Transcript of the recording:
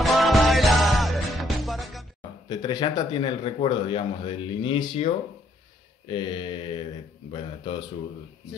De Tres Llantas tiene el recuerdo, digamos, del inicio, bueno, de todo su